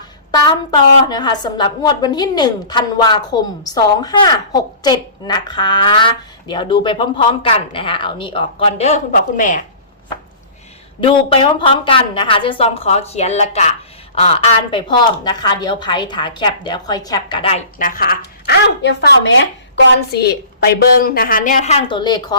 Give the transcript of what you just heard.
ตามต่อนะคะสำหรับงวดวันที่ 1 ธันวาคม 2567 นะคะ เดี๋ยวดูไปพร้อมๆกันนะคะ เอานี่ออกก่อนเด้อคุณพ่อคุณแม่ ดูไปพร้อมๆกันนะคะเจ๊ซองขอเขียนละกะอ่านไปพร้อมนะคะ เดี๋ยวไพ่ถาแคปเดี๋ยวค่อยแคปก็ได้นะคะอ้าวอย่าเฝ้าแม้ก่อนสิไปเบิงนะคะแนวทางตัวเลขของ